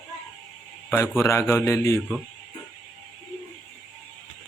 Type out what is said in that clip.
बायको रागावलेली आहे खूप.